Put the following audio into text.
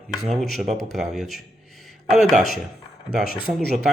I znowu trzeba poprawiać. Ale da się, da się. Są dużo tańsze.